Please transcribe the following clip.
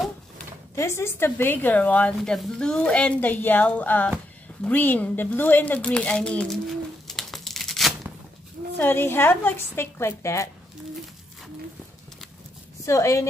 This is the bigger one, the blue and the yellow, green. The blue and the green, I mean. So they have like stick like that. So and